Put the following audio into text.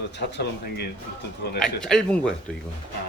자처럼 생긴 어떤 그런 아니, 짧은 거예요 또 이거.